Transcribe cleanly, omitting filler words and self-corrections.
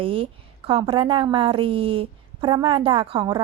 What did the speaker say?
ของพระนางมารี พระมารดาของเรา